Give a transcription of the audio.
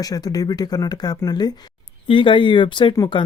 ಆಯಿತು DBT Karnataka ಆ್ಯಪ್ನಲ್ಲಿ. ಈಗ ಈ ವೆಬ್ಸೈಟ್ ಮುಖಾಂತರ.